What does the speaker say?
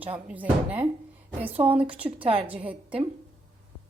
Üzerine. Soğanı küçük tercih ettim.